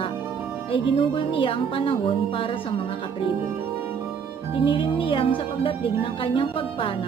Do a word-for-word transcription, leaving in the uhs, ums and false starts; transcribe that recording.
Ay ginugol niya ang panahon para sa mga katribo. Hiniling niyang sa pagdating ng kanyang pagpanaw.